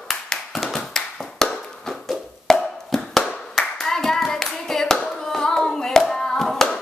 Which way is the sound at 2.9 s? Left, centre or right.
Centre.